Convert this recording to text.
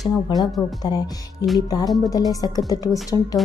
ಜನ ಒಳಗೆ ಹೋಗ್ತಾರೆ. ಇಲ್ಲಿ ಪ್ರಾರಂಭದಲ್ಲೇ ಸಖತ್ twist and turn.